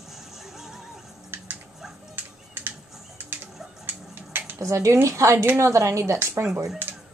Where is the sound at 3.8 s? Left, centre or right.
Right.